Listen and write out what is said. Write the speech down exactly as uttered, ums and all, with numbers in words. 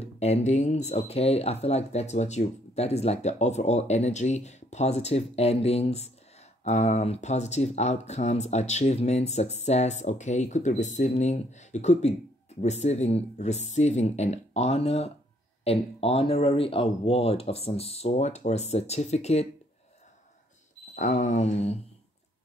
Endings, okay? I feel like that's what you, that is like the overall energy, positive endings, um, positive outcomes, achievement, success, okay? You could be receiving, you could be receiving, receiving an honor, an honorary award of some sort or a certificate. Um,